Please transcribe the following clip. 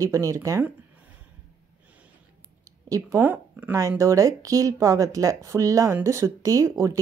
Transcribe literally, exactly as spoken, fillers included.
பண்ணியிருக்கேன். இப்போ நான் இதோட கீழ்ப்பாகத்தில் ஃபுல்லாக வந்து சுற்றி ஒட்டி.